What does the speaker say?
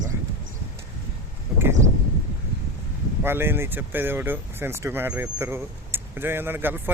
Okay, వాళ్ళు ఏంది చెప్పేది ఒకటి సెన్సిటివ్ మ్యాటర్ చెప్తారు. కొంచెం ఏంటంటే గల్ఫ్.